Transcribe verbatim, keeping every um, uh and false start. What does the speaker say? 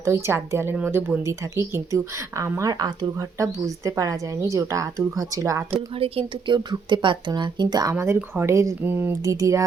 তো ওই চার দেয়ালের মধ্যে বন্দি থাকি, কিন্তু আমার আঁতুড় ঘরটা বুঝতে পারা যায়নি যে ওটা আঁতুড় ঘর ছিল। আঁতুড় ঘরে কিন্তু কেউ ঢুকতে পারতো না, কিন্তু আমাদের ঘরের দিদিরা।